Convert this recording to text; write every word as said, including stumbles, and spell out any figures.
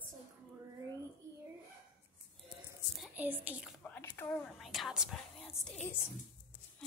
It's like right here. That is the garage door where my cat Spider-Man stays.